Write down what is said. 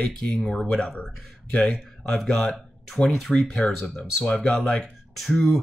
Baking or whatever. Okay, I've got 23 pairs of them. So I've got like two